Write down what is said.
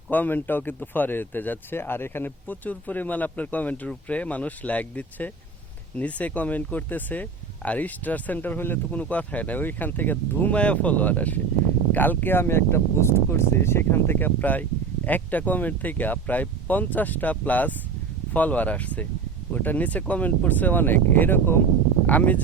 কমেন্টটাও কিন্তু ফরে হতে যাচ্ছে। আর এখানে প্রচুর পরিমাণ আপনার কমেন্টের উপরে মানুষ লাইক দিচ্ছে, নিচে কমেন্ট করতেছে। আর স্টার সেন্টার হলে তো কোনো কথাই নাই, ওইখান থেকে ধুমায়া ফলোয়ার আসে। কালকে আমি একটা পোস্ট করছি, সেখান থেকে প্রায় একটা কমেন্ট থেকে প্রায় 50টা প্লাস ফলোয়ার আসছে। ওটা নিচে কমেন্ট করছে অনেক। এরকম আমি।